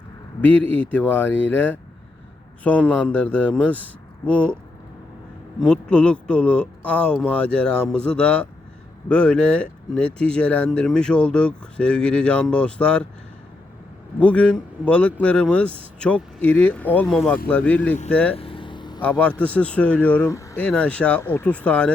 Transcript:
1 itibariyle sonlandırdığımız bu mutluluk dolu av maceramızı da böyle neticelendirmiş olduk sevgili can dostlar. Bugün balıklarımız çok iri olmamakla birlikte, abartısız söylüyorum, en aşağı 30 tane.